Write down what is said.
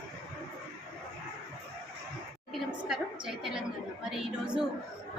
నమస్కారం, జై తెలంగాణ. మరి ఈరోజు